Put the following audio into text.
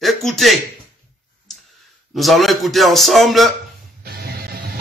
Écoutez. Nous allons écouter ensemble.